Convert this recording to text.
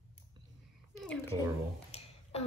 It's horrible.